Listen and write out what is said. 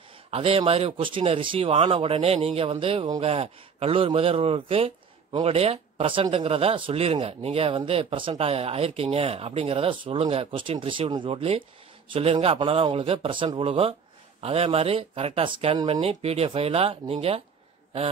அதே மாதிரி கொஸ்டினை ரிசீவ் ஆன உடனே நீங்கள் வந்து உங்கள் கல்லூரி முதல்வருக்கு உங்களுடைய ப்ரெசண்ட்டுங்கிறத சொல்லிடுங்க. நீங்கள் வந்து ப்ரெசண்ட் ஆயிருக்கீங்க அப்படிங்கிறத சொல்லுங்கள். கொஸ்டின் ரிசீவ்னு சொல்லிடுங்க. அப்போனா தான் உங்களுக்கு ப்ரெசன்ட் விழுகும். அதே மாதிரி கரெக்டாக ஸ்கேன் பண்ணி பிடிஎஃப் ஃபைலாக நீங்கள்.